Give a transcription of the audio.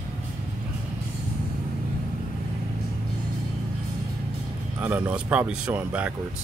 I don't know, it's probably showing backwards.